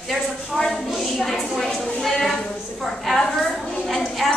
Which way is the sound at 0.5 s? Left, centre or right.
Centre.